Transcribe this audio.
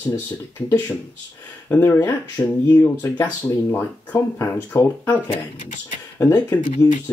In acidic conditions, and the reaction yields a gasoline-like compounds called alkanes, and they can be used